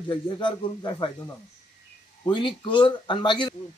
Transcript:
जय जयकार करून काय फायदो ना. पयलीं कर आनी मागीर.